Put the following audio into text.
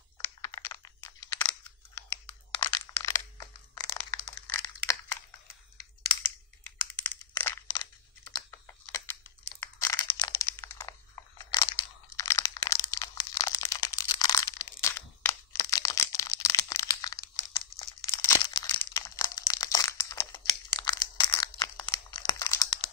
(no speech)